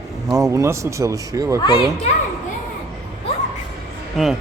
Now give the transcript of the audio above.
Ha, bu nasıl çalışıyor bakalım. Hayır, gel gel. Bak. He.